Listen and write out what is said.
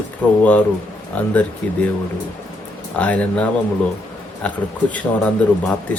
ప్రభువారు అందరికీ దేవుడు. ఆయన నామములో అక్కడ కూర్చున్న వారందరూ బాప్తిసం.